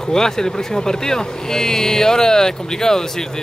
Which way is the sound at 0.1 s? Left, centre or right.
Left.